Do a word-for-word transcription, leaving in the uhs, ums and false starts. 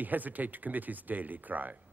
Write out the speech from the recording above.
Hesitate to commit his daily crime?